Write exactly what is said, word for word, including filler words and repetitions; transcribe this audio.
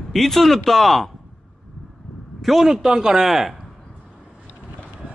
いつ塗ったん？今日塗ったんかね。